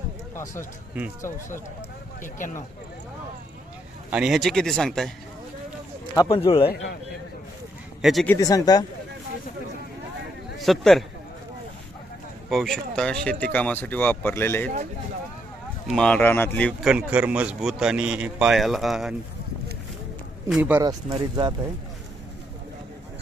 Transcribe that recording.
65 64 91. आणि ह्याचे किती सांगताय? हा पण जुळला आहे. ह्याचे किती सांगता? 70. पाहू शकता, शेती कामासाठी वापरलेले आहेत. माळ रानातली कणखर, मजबूत आणि पायाला निभार असणारी जात आहे.